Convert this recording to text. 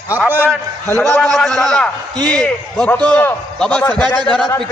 आपण हलवा भात झाला की बघतो बाबा सगळ्याच्या घरात.